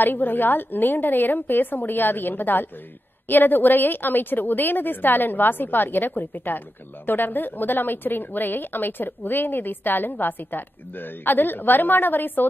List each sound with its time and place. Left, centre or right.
0.0 s a woman's voice: left